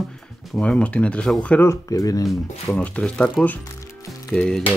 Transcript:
Como vemos, tiene tres agujeros que vienen con los tres tacos que ya